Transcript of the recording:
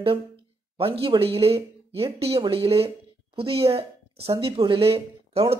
வங்கி வழியிலே, ATM வழியிலே, புதிய சந்திப்புகளிலே கவனத்துடன்.